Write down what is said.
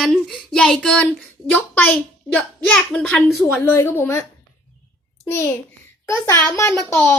ใหญ่เกินยกไปแยกมันพันส่วนเลยครับผมฮะ นี่ ก็สามารถมาต่อ